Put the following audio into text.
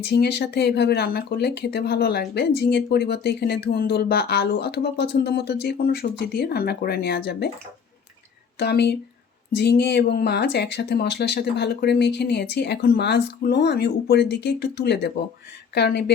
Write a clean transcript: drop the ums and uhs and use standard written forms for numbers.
ঝিঙের সাথে এভাবে রান্না করলে খেতে ভালো লাগবে। ঝিঙের পরিবর্তে এখানে ধুন্দুল বা আলু অথবা পছন্দ মতো যে কোনো সবজি দিয়ে রান্না করে নেওয়া যাবে। তো আমি ঝিঙে এবং মাছ একসাথে মশলার সাথে ভালো করে মেখে নিয়েছি। এখন মাছগুলো আমি উপরের দিকে একটু তুলে দেব, কারণ এই